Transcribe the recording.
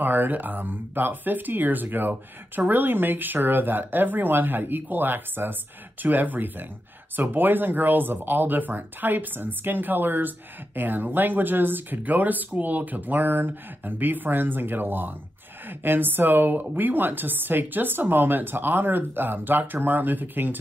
Hard about 50 years ago to really make sure that everyone had equal access to everything. So boys and girls of all different types and skin colors and languages could go to school, could learn and be friends and get along. And so we want to take just a moment to honor Dr. Martin Luther King.